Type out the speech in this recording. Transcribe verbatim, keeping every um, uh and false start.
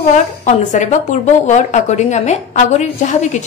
Ward ଅନୁସାରେ ବା ପୂର୍ବ ୱାର୍ଡ ଆକର୍ଡିଂ ଆମେ ଆଗରୁ ଯାହା ବି କିଛି।